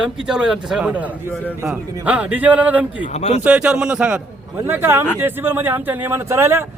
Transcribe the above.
धमकी चालू आहे आमच्या सगळ्या मंडळाला. हा, डीजेवाल्याला धमकी. तुमचं याच्यावर म्हणणं सांगा. म्हणणं का, आम्ही डेसिबल मध्ये आमच्या नियमानं चालायला.